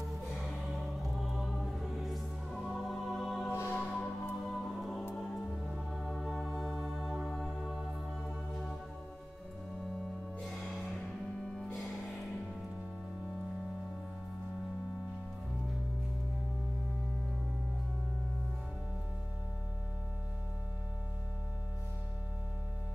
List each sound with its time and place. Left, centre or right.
0.4 s music: centre
3.4 s music: left
3.7 s music: centre
4.5 s music: centre
6.5 s music: centre
10.4 s music: centre
11.7 s music: centre